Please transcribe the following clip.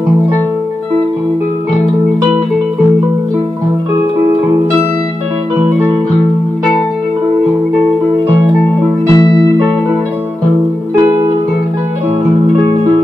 (no speech)